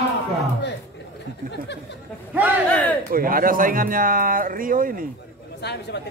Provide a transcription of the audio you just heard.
Oh, ada saingannya Rio ini.